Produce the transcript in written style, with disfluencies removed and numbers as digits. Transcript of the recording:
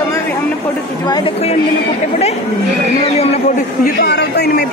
में भी हमने फोटो खिंचवाए, देखो ये अंडे में फुटे पड़े, इनमें भी हमने फोटो, ये तो आ रहा होता इनमें।